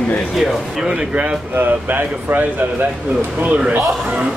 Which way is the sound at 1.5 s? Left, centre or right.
Right.